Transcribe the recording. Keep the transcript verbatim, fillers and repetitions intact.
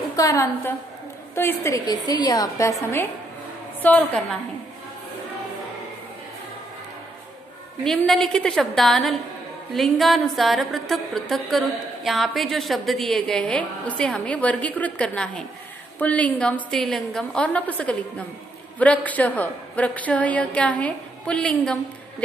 उकारांत। तो इस तरीके से यह अभ्यास हमें सॉल्व करना है। निम्नलिखित शब्दान लिंगानुसार पृथक पृथक करुत। यहाँ पे जो शब्द दिए गए हैं उसे हमें वर्गीकृत करना है। पुल्लिंगम, स्त्रीलिंगम और नपुंसकलिंगम। वृक्षः, वृक्षः यह क्या है? पुल्लिंगम।